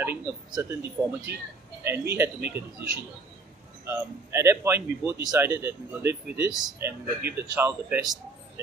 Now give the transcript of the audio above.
Having a certain deformity, and we had to make a decision. At that point, we both decided that we will live with this and we will give the child the best.